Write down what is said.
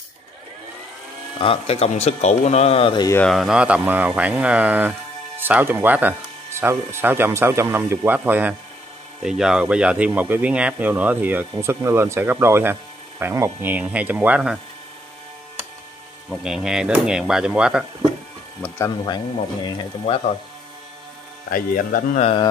Đó, cái công suất cũ của nó thì nó tầm khoảng 600W à, 600 650W thôi ha. Thì giờ bây giờ thêm một cái biến áp vô nữa thì công suất nó lên sẽ gấp đôi ha, khoảng 1200W ha, 1200 đến 1300W á. Mình canh khoảng 1200W thôi. Tại vì anh đánh.